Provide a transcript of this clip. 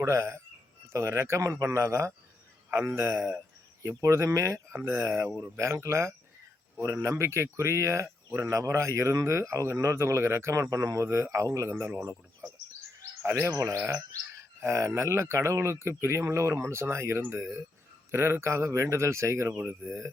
கூட ஒருத்தவங்க ரெக்கமெண்ட் பண்ணால் தான் அந்த எப்பொழுதுமே அந்த ஒரு பேங்க்கில் ஒரு நம்பிக்கைக்குரிய ஒரு நபராக இருந்து அவங்க இன்னொருத்தவங்களுக்கு ரெக்கமெண்ட் பண்ணும்போது அவங்களுக்கு அந்த லோனை கொடுப்பாங்க. அதே போல் நல்ல கடவுளுக்கு பிரியமுள்ள ஒரு மனுஷனாக இருந்து பிறருக்காக வேண்டுதல் செய்கிற பொழுது.